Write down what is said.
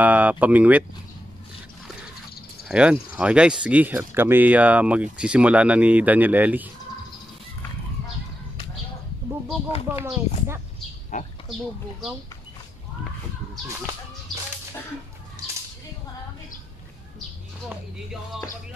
Pamingwit. Ayun, okay guys, sige. At kami magsisimula na ni Daniel Eli. Bubugaw ba mga isda? Ha? Bubugaw.